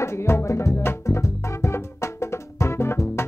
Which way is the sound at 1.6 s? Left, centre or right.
Left.